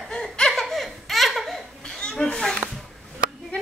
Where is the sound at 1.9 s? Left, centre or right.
Centre.